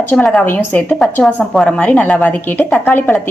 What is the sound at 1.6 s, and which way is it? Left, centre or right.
A woman's voice, centre.